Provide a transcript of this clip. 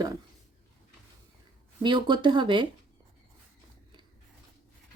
বিয়োগ করতে হবে।